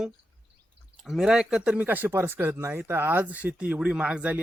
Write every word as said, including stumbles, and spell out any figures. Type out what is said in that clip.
मीरा एकाहत्तर मी का शिफारस करत नाही, तर आज शेती एवढी महाग झाली.